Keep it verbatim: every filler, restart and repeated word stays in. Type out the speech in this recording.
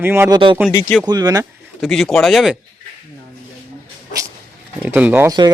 আমি মারবো ততক্ষণ ডিকিও খুলবে না, তো কিছু করা যাবে? এই তো লস হয়ে।